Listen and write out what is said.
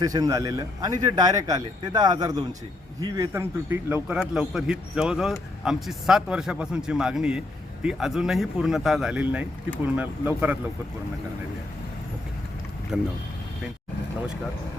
Session झालेलं आणि जे डायरेक्ट आले ते 10,200. ही वेतन त्रुटी लवकरात लवकर, ही जवळजवळ आमची 7 वर्षापासूनची मागणी आहे, ती अजूनही पूर्णतः झालेली नाही. ती पूर्ण लवकरात लवकर पूर्ण करण्यात यावी. धन्यवाद. नमस्कार.